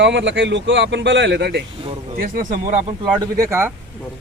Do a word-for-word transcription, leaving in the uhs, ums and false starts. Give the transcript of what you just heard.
गावामधला काही लोक आपण बोलायले ताटे तेच ना समोर आपण प्लॉट बी देखा.